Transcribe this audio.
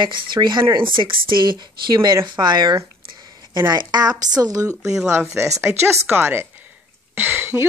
360 humidifier, and I absolutely love this. I just got it. You